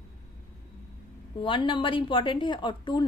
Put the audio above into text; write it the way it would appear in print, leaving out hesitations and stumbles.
1 number important है और 2